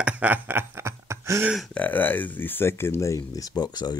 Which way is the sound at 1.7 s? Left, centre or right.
Left.